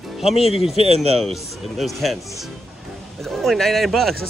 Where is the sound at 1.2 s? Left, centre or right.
Centre.